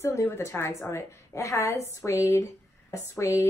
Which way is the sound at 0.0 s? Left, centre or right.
Left.